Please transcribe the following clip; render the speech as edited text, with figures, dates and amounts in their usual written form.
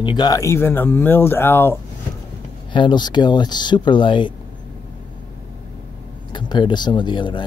And you got even a milled out handle scale. It's super light compared to some of the other knives.